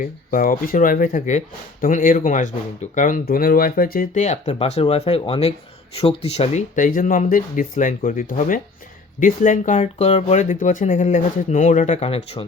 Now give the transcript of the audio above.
বা অফিসের ওয়াইফাই থাকে তখন এরকম আসবে কিন্তু, কারণ ড্রোনের ওয়াইফাই চাইতে আপনার বাসার ওয়াইফাই অনেক শক্তিশালী। তাই জন্য আমাদের ডিসলাইন করে দিতে হবে। ডিসলাইন কানেক্ট করার পরে দেখতে পাচ্ছেন এখানে লেখা আছে no data connection.